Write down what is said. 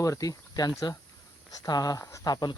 वरती त्यांचं स्थापन.